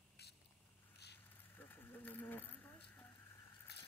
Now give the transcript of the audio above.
Careful running now.